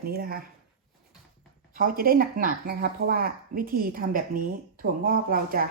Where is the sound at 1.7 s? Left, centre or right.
Right.